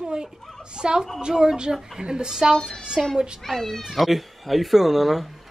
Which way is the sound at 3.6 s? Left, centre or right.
Centre.